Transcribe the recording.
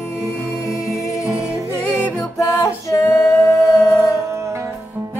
Leave your passion.